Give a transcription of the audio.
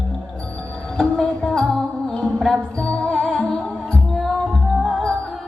ไม่ต้องปรับแสงเงาเพิ่ม